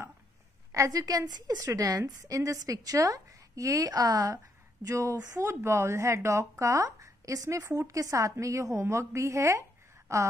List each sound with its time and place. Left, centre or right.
0.7 s a woman's voice: right
4.8 s speech: right
5.4 s speech: right